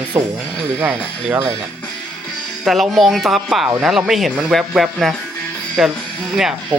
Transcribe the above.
สูงหรือไงนะหรืออะไรเนี่ย แต่เรามองตาเปล่านะ เราไม่เห็นมันแวบๆนะ แต่เนี่ยผม